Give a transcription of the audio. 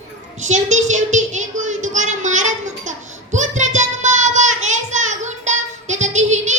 शेवटी शेवटी एक ओवी तुकाराम महाराज म्हणतात, पुत्र जन्मावा ऐसा गुंडा, त्याच्या तिहिनी.